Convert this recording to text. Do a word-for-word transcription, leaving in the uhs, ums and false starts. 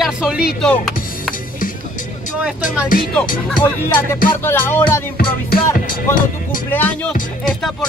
Solito. Yo estoy maldito. Hoy día te parto la hora de improvisar. Cuando tu cumpleaños está por